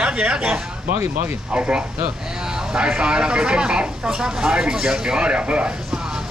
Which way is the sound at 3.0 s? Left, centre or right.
Right.